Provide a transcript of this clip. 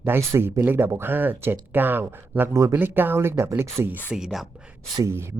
ได้ 4 เป็นเลขดับ6 5 7 9 หลักหน่วยเป็นเลข 9 เลขดับเป็นเลข 4 4 ดับ 4